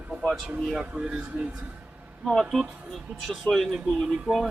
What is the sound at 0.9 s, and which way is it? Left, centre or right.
Speech, centre.